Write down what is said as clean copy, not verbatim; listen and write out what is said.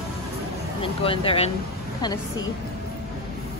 And then go in there and kind of see.